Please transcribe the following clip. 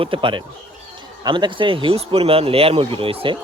করতে পারেন। আমাদের কাছে হিউজ পরিমাণ লেয়ার মুরগি রয়েছে।